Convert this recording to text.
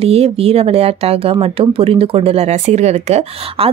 வீர விளையாட்டாக மட்டும் புரிந்து கொண்டுள்ள ரசிகர்களுக்கு.